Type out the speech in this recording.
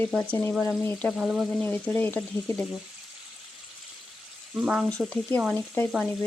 পাচ্ছেন, এবার আমি এটা ভালোভাবে নেড়ে চেড়ে এটা ঢেকে দেব। মাংস থেকে অনেকটাই পানি।